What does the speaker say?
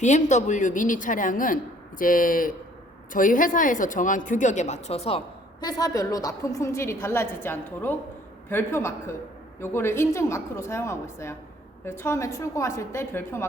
BMW 미니 차량은 이제 저희 회사에서 정한 규격에 맞춰서 회사별로 납품 품질이 달라지지 않도록 별표 마크, 요거를 인증 마크로 사용하고 있어요. 그래서 처음에 출고하실 때 별표 마크.